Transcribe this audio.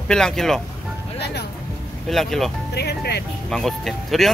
Pilang kilo? Wala no. Pilang kilo? 300. Mangosteen.